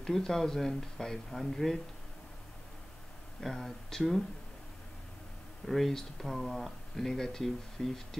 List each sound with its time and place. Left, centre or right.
0.0 s speech: centre
3.3 s speech: centre
5.7 s speech: centre